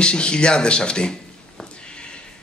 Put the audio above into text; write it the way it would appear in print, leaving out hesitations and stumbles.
Χιλιάδες αυτοί.